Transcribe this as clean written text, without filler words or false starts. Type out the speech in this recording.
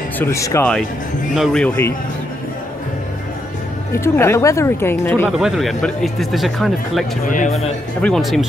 Sort of sky, no real heat. You're talking about the weather again, Talking about the weather again, but there's a kind of collective relief. Everyone seems